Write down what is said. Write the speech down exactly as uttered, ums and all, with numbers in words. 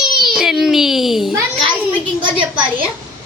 టెన్నీ. Guys, మీకు ఇంకో చెప్పాలి.